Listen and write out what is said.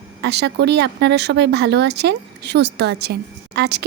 আশা করি আপনারা সবাই ভালো আছেন, সুস্থ আছেন। আজকে।